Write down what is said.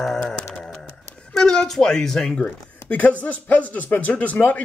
Maybe that's why he's angry. Because this Pez dispenser does not